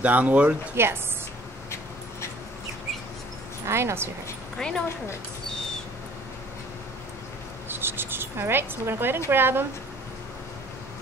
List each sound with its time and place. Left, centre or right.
0.0 s speech: right
0.8 s speech: right
3.6 s speech: right
4.6 s speech: centre
7.6 s cricket: right
9.3 s a woman's voice: right